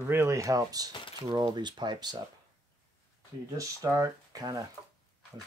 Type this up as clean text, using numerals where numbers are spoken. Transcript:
It really helps to roll these pipes up. So you just start kind of.